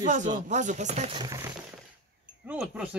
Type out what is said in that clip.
Вазу поставь. Ну вот просто.